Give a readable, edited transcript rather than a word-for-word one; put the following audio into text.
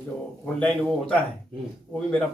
जो ऑनलाइन वो होता है वो भी मेरा।